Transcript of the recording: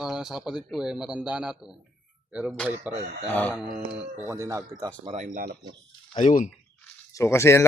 Sa kapatid ko eh, matanda na to. Pero buhay pa rin. Kaya lang kukunti na pitas, maraming lalapnos. Ayun. So kasi yan.